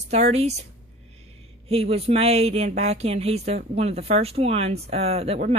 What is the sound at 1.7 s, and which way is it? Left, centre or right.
Speech, right.